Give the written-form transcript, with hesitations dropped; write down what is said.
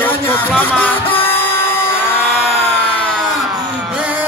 Cukup lama.